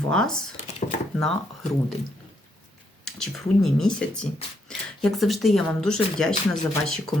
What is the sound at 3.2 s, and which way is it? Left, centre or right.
Speech, centre.